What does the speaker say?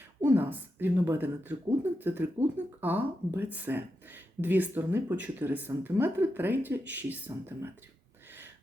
У нас рівнобедрений трикутник – це трикутник АБЦ. Дві сторони по 4 см, третя 6 см.